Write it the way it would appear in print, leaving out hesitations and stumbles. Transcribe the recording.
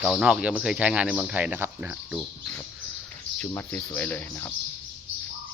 เก่านอกยังไม่เคยใช้งานในเมืองไทยนะครับนะฮะดูครับ ชุดมัดสวยๆเลยนะครับ